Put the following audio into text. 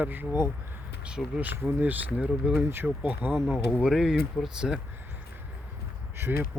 Щоб ж вони ж не робили нічого поганого, говорив їм про це, що я.